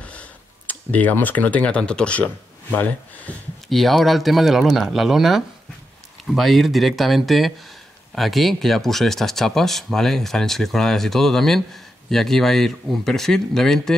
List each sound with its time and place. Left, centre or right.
0.0 s speech: centre
3.6 s speech: centre